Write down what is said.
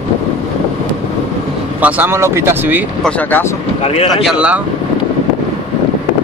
Pasamos el Hospital Civil, por si acaso. Está aquí al lado.